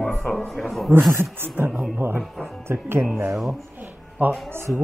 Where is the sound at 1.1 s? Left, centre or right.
Right.